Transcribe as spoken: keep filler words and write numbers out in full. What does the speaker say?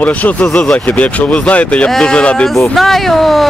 Що це за захід? Якщо ви знаєте, я б дуже радий був. Знаю.